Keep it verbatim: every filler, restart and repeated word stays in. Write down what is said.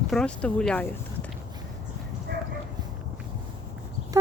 Просто гуляю тут.